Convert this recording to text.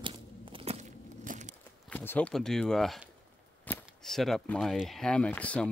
I was hoping to set up my hammock somewhere.